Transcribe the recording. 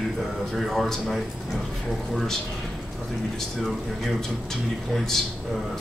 Very hard tonight, for 4 quarters. I think we just still gave up too many points.